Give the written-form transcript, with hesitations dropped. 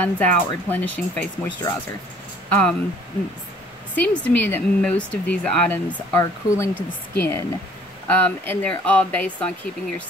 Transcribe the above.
Runs Out Replenishing Face Moisturizer. Seems to me that most of these items are cooling to the skin, and they're all based on keeping your